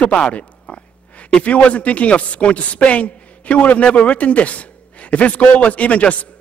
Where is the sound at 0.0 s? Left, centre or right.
Left.